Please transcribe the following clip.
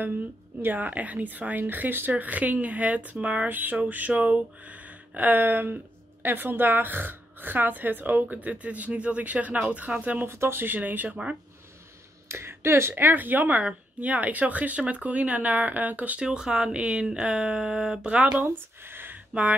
Ja, echt niet fijn. Gisteren ging het maar zo zo. En vandaag gaat het ook. Het is niet dat ik zeg, nou, het gaat helemaal fantastisch ineens, zeg maar. Dus erg jammer. Ja, ik zou gisteren met Corina naar een kasteel gaan in Brabant. Maar